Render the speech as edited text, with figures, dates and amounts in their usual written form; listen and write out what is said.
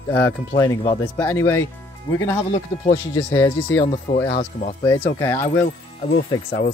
complaining about this. But anyway, we're going to have a look at the plushie just here. As you see on the foot, it has come off, but it's okay. I will fix that. I will